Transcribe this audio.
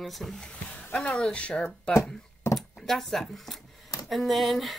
And I'm not really sure, but that's that. And then